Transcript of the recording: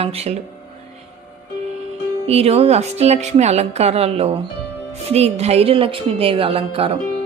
ఆకాంక్షలు. ఈరోజు అష్టలక్ష్మి అలంకారాల్లో శ్రీ ధైర్యలక్ష్మీదేవి అలంకారం.